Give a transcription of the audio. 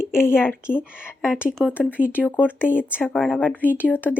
এই আর কি। ঠিক মতন ভিডিও করতেই ইচ্ছা করে না, বাট ভিডিও তো।